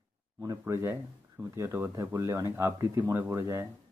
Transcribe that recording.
মনে পড়ে যায়। সুমিত চট্টোপাধ্যায় বললে অনেক আবৃত্তি মনে পড়ে যায়।